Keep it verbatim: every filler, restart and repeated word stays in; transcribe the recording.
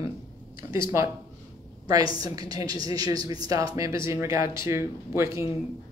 This might raise some contentious issues with staff members in regard to working.